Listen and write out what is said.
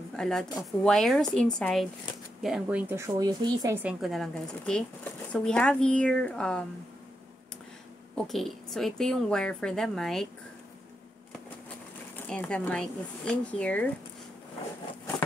A lot of wires inside that I'm going to show you. So, isa-isahin ko na lang, guys, okay? So, we have here, okay, so ito yung wire for the mic. And the mic is in here.